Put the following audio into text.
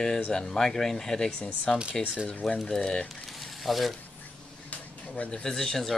And migraine headaches in some cases when the physicians